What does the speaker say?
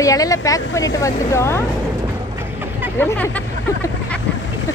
இலையில பேக் பண்ணிட்டு வந்துட்டோம்.